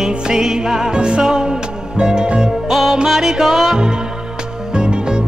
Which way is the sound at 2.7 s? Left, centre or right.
Centre.